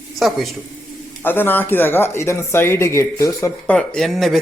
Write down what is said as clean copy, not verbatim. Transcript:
ಸಾಕು ಇಷ್ಟು. ಅದನ್ನು ಹಾಕಿದಾಗ ಇದನ್ನು ಸೈಡಿಗೆ ಇಟ್ಟು ಸ್ವಲ್ಪ ಎಣ್ಣೆ.